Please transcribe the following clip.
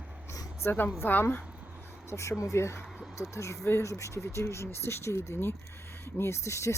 Zadam Wam. Zawsze mówię to też Wy, żebyście wiedzieli, że nie jesteście jedyni, nie jesteście.